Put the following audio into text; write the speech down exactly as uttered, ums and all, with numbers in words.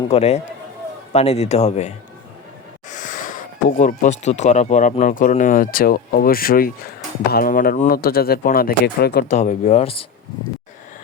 করে পানি দিতে হবে। পুকুর প্রস্তুত করার পর আপনার করণীয় হচ্ছে অবশ্যই ভালো মানের উন্নত জাতের পোনা দেখে ক্রয় করতে হবে ভিউয়ার্স।